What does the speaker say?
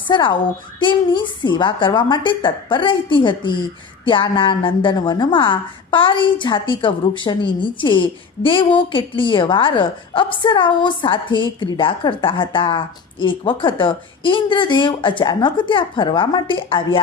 અપ્સરાઓ તેમની સેવા કરવા માટે તત્પર રહેતી હતી. ત્યાંના નંદનવનમાં પારિજાતિક વૃક્ષની નીચે દેવો કેટલીય વાર અપ્સરાઓ સાથે ક્રીડા કરતા હતા. એક વખત ઇન્દ્રદેવ અચાનક ત્યાં ફરવા માટે આવ્યા.